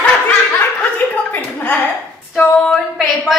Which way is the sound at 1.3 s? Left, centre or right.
Left.